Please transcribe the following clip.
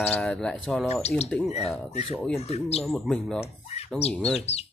lại cho nó yên tĩnh ở cái chỗ yên tĩnh, nó một mình nó nghỉ ngơi.